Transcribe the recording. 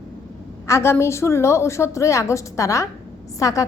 আগামী 16 ও 17ই আগস্ট তারা সাকা।